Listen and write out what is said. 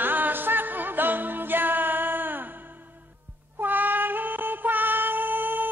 Sát đơn gia. Khoan khoan.